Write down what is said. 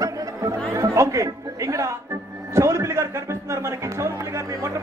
Okay, ఇక్కడ చౌలపల్లి గారు కనిపిస్తున్నారు మనకి. చౌలపల్లి గారిని.